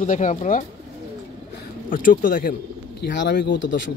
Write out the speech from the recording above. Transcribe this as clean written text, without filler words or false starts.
দেখেন আপনারা, আর চোখটা দেখেন কি হারামি কবুতর দর্শক।